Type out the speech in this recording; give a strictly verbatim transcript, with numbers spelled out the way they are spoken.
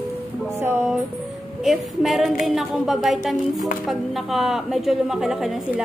So, if meron din akong ba-vitamins pag naka, medyo lumaki-laki na sila.